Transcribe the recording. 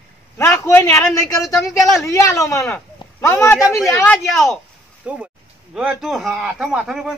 ના, કોઈ હેરાન નહીં કરું, તમે પેલા લઈ આલો મને. મામા, તમે લેવા જ આવો. તું જો, તું હાથમાં હાથમાં.